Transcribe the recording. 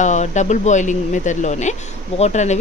Double boiling మెథడ్లోనే water అనేవి.